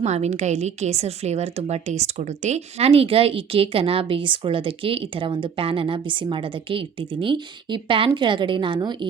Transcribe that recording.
ಮಾವಿನಕಾಯಲ್ಲಿ Kesar flavour ತುಂಬ taste ಕೊಡುತ್ತೆ. ನಾನೀಗ ಈ ಕೇಕನ್ನು ಬೇಯಿಸ್ಕೊಳ್ಳೋದಕ್ಕೆ ಈ ಥರ ಒಂದು ಪ್ಯಾನನ್ನು ಬಿಸಿ ಮಾಡೋದಕ್ಕೆ ಇಟ್ಟಿದ್ದೀನಿ. ಈ ಪ್ಯಾನ್ ಕೆಳಗಡೆ ನಾನು ಈ